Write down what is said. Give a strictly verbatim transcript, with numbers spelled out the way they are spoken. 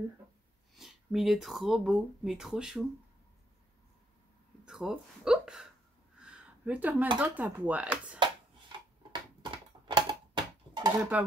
Mais il est trop beau, mais trop chou. Trop. Oups. Je vais te remettre dans ta boîte. Je vais pas.